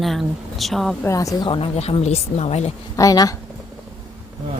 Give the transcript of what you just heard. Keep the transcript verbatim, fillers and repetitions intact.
นางชอบเวลาซื้อของนางจะทำ list มาไว้เลย อะไรนะ Ah.